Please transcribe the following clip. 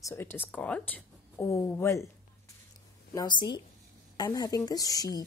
So it is called oval. Now see, I am having this sheet.